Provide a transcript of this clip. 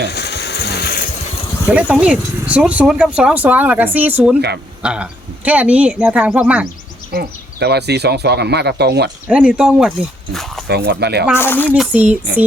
ก็เลยต้องมี00กับ22แล้วก็40 ครับ แค่นี้แนวทางพ่อมาก แต่ว่า422กันมาแต่ต่องวด เออนี่ต้องงวดนี่ ต่องวดมาแล้ว มาวันนี้มีสี่